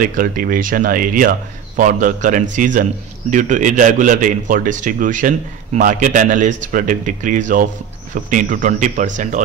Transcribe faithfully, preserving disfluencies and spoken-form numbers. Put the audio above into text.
Cultivation area for the current season. Due to irregular rainfall distribution, market analysts predict decrease of fifteen to twenty percent.